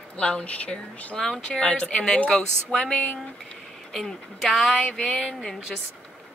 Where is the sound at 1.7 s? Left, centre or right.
Left.